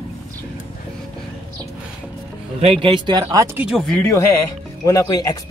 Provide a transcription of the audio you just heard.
right guys, तो यार आज की जो वीडियो है वो ना कोई